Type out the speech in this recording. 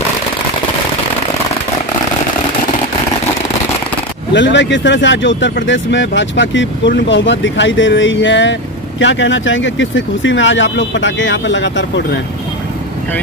ललित भाई, किस तरह से आज जो उत्तर प्रदेश में भाजपा की पूर्ण बहुमत दिखाई दे रही है, क्या कहना चाहेंगे, किस खुशी में आज आप लोग पटाखे यहाँ पर लगातार फोड़ रहे हैं?